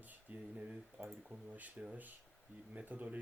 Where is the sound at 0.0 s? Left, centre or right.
Right.